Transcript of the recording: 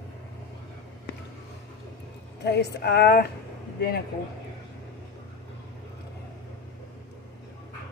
Tastes identical.